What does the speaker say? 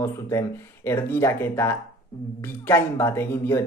Zuten erdiraketa bikain bat egin dio.